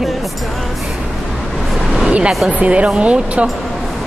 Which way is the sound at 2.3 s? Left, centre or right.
Centre.